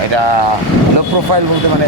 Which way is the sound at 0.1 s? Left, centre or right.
Right.